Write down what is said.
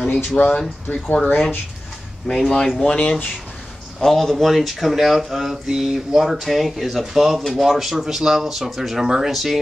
On each run, 3/4 inch, main line 1 inch. All of the 1 inch coming out of the water tank is above the water surface level, so if there's an emergency,